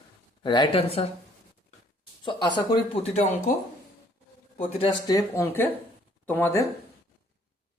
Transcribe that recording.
Right answer. So আশা করি প্রতিটা অঙ্ক, প্রতিটা স্টেপ অঙ্কের তোমাদের।